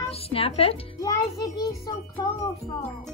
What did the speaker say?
Snap it? Yes, it be so colorful.